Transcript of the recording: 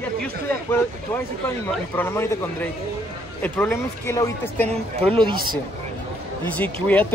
Yo estoy de acuerdo. Te voy a decir cuál es mi problema ahorita con Drake. El problema es que él ahorita está en un... Pero él lo dice. Dice que, güey, ya.